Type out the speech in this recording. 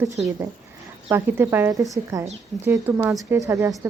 ছড়িয়ে দেয়। পাখিতে পায়রাতে সে খায়। যেহেতু মা আজকে ছাদে আসতে।